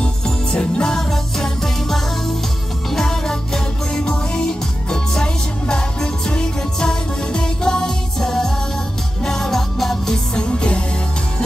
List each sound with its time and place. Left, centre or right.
0.0 s jingle bell: left
0.9 s music: centre
10.4 s music: left